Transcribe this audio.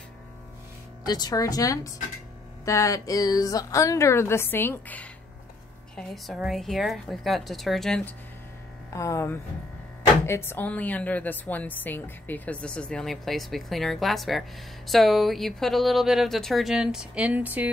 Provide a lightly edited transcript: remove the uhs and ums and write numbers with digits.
Detergent that is under the sink. Okay, so right here we've got detergent. It's only under this one sink because this is the only place we clean our glassware. So you put a little bit of detergent into